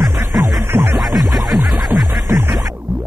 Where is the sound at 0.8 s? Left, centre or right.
Centre.